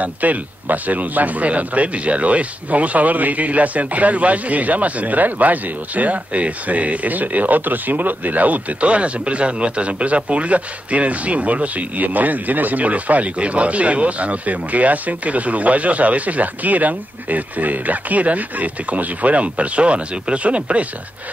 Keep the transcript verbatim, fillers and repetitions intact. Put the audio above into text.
Antel va a ser un símbolo Va a ser otro. de Antel y ya lo es. Vamos a ver de qué. Y, y la Central Valle se llama Sí. Central Valle, o sea, este, es, es otro símbolo de la U T E. Todas las empresas, nuestras empresas públicas tienen símbolos y, y emo- Tienen, tienen símbolos fálicos, emotivos anotemos. Que hacen que los uruguayos a veces las quieran, este, las quieran este, como si fueran personas, pero son empresas.